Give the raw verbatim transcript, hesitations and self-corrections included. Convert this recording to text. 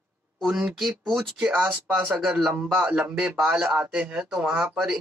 उनकी पूंछ के आसपास अगर लंबा लंबे बाल आते हैं तो वहां पर।